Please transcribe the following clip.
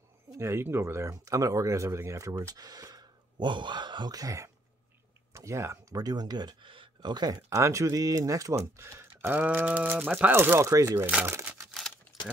Yeah, you can go over there. I'm going to organize everything afterwards. Whoa, okay. Yeah, we're doing good. Okay, on to the next one. My piles are all crazy right now.